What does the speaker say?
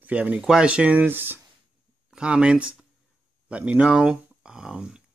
If you have any questions, comments, let me know.